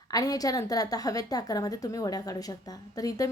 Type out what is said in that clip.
आणि याच्यानंतर आता हव्यात त्या आकारामध्ये तुम्ही वड्या काढू शकता. तर इथं.